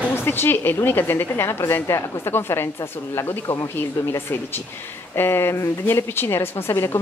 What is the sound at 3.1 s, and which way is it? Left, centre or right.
Speech, left.